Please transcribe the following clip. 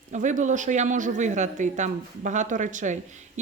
Вибило, що я можу виграти там багато речей.